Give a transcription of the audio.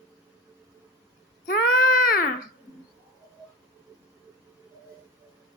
Ta.